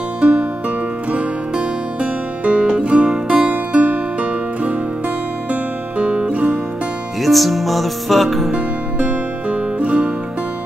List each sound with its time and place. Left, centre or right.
0.2 s music: right
1.6 s music: right
7.2 s music: centre
9.0 s music: right